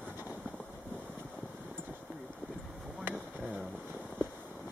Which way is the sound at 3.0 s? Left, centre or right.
Right.